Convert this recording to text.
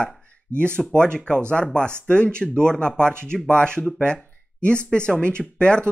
E isso pode causar bastante dor na parte de baixo do pé, especialmente perto